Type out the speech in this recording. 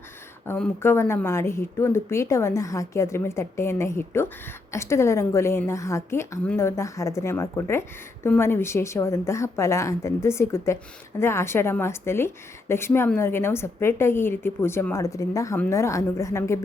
ಮುಖವನ್ನು ಮಾಡಿ ಇಟ್ಟು ಒಂದು ಪೀಠವನ್ನು ಹಾಕಿ ಅದ್ರ ಮೇಲೆ ತಟ್ಟೆಯನ್ನು ಇಟ್ಟು ಅಷ್ಟದಳ ರಂಗೋಲಿಯನ್ನು ಹಾಕಿ ಅಮ್ಮನವ್ರನ್ನ ಆರಾಧನೆ ಮಾಡಿಕೊಂಡ್ರೆ ತುಂಬಾ ವಿಶೇಷವಾದಂತಹ ಫಲ ಅಂತಂದು ಸಿಗುತ್ತೆ. ಅಂದರೆ ಆಷಾಢ ಮಾಸದಲ್ಲಿ ಲಕ್ಷ್ಮೀ ಅಮ್ಮನವ್ರಿಗೆ ನಾವು ಸಪ್ರೇಟಾಗಿ ಈ ರೀತಿ ಪೂಜೆ ಮಾಡೋದ್ರಿಂದ ಅಮ್ಮನವರ ಅನುಗ್ರಹ ನಮಗೆ.